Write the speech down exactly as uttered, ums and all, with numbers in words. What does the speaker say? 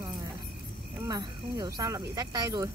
Nhưng mà không hiểu sao là bị rách tay rồi.